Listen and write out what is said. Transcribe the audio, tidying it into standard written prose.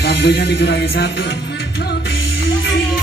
Lampunya dikurangi satu.